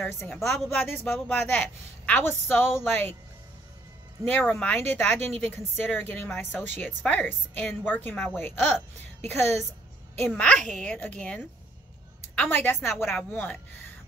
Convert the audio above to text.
Nursing and blah, blah, blah, this, blah, blah, blah, that. I was so like narrow-minded that I didn't even consider getting my associates first and working my way up, because in my head, again, I'm like, that's not what I want.